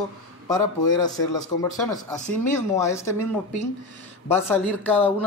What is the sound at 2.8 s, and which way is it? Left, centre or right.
Speech, centre.